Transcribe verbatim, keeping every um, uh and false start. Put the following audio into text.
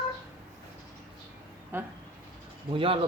ฮะ หมูยอ